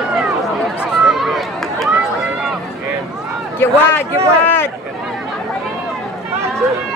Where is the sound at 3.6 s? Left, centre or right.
Centre.